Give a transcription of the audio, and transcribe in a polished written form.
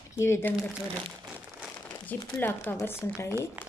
ఈ విధంగా చూడండి, zip lock covers ఉంటాయి.